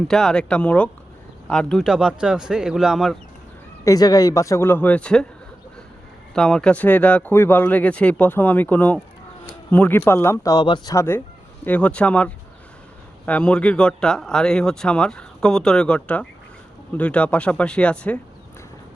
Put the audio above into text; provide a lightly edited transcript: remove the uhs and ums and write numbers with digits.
তিনটা আর একটা মোরগ আর দুইটা বাচ্চা আছে। এগুলো আমার এই জায়গায় এই বাচ্চাগুলো হয়েছে। তো আমার কাছে এটা খুবই ভালো লেগেছে। এই প্রথম আমি কোনো মুরগি পাললাম, তাও আবার ছাদে। এই হচ্ছে আমার মুরগির ঘরটা আর এই হচ্ছে আমার কবুতরের ঘরটা, দুইটা পাশাপাশি আছে।